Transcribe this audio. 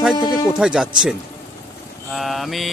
কোথায় থেকে কোথায় যাচ্ছেন? আমি